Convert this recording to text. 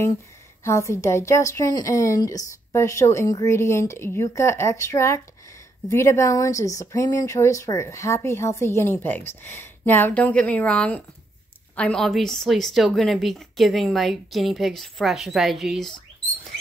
Healthy digestion and special ingredient yucca extract. VitaBalance is the premium choice for happy, healthy guinea pigs. Now, don't get me wrong, I'm obviously still going to be giving my guinea pigs fresh veggies.